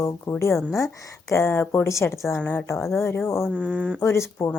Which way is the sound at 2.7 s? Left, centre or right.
Left.